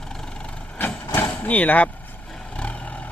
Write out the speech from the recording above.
นี่แหละครับ